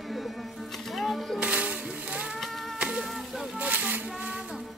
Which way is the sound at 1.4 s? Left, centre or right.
Right.